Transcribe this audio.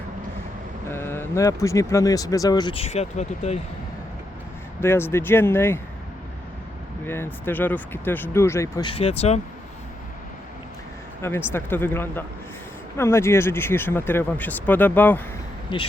No ja później planuję sobie założyć światła tutaj do jazdy dziennej, więc te żarówki też dłużej poświecą. A więc tak to wygląda. Mam nadzieję, że dzisiejszy materiał Wam się spodobał. Jeśli